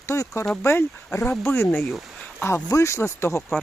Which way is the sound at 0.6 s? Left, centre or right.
Left.